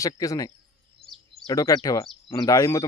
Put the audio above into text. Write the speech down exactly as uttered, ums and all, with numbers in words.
शक्यच नाही, हे डोक्यात ठेवा. म्हणून डाळिंब.